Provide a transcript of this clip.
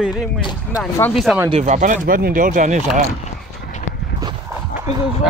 Here imwe. Fambisa mandebvu, hapana department yakuti ane zvaya.